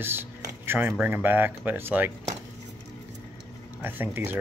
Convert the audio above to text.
Try and bring them back, but it's like, I think these are